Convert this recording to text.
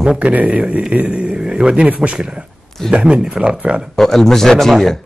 ممكن يوديني في مشكلة يعني، يدهمني في الأرض فعلا. المزاجية.